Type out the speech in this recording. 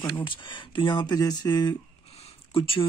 का नोट्स। तो यहाँ पे जैसे कुछ।